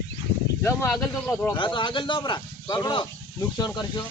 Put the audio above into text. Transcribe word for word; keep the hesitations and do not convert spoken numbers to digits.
જો હું આગળ તો થોડો. હા, તો આગળ દો પરા પકડો. નુકસાન કરશો.